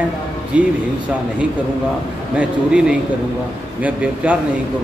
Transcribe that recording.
जीव हिंसा नहीं करूंगा, मैं चोरी नहीं करूंगा, मैं व्यभिचार नहीं करूंगा।